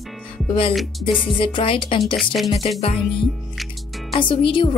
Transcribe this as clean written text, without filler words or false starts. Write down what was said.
Well, this is a tried and tested method by me. As the video